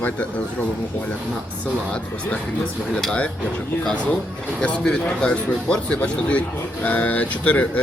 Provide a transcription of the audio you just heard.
Давайте зробимо огляд на салат. Ось так він у нас виглядає, я вже показував. Я собі відкладаю свою порцію, бачите, дають 4.